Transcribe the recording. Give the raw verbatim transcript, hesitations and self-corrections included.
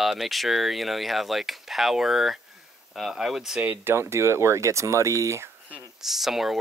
Uh, make sure, you know, you have like power. Uh, I would say don't do it where it gets muddy, somewhere